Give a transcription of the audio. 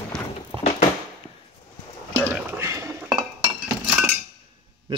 All right. This